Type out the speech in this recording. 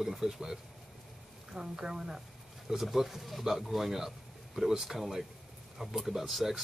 In the first place? Growing up. It was a book about growing up, but it was kind of like a book about sex.